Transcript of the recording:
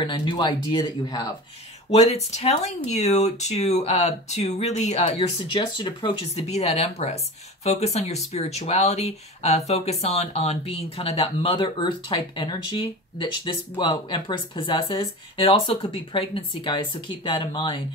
And a new idea that you have. What it's telling you to really, your suggested approach is to be that Empress. Focus on your spirituality. Focus on being kind of that Mother Earth type energy that this Empress possesses. It also could be pregnancy, guys, so keep that in mind.